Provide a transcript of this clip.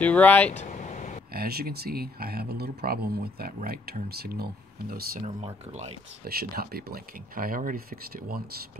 Do right. As you can see, I have a little problem with that right turn signal and those center marker lights. They should not be blinking. I already fixed it once,